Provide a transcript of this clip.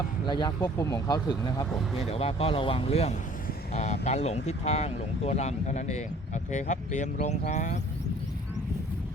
ระยะควบคุมของเขาถึงนะครับผมเพียงแต่ว่าก็ระวังเรื่อง การหลงทิศทางหลงตัวลำเท่านั้นเองโอเคครับเตรียมลงครับ